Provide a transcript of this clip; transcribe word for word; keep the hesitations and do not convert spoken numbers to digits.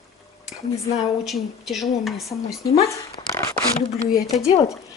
Не знаю, очень тяжело мне самой снимать. Не люблю я это делать.